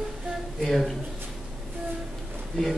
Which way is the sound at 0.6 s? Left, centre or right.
Centre.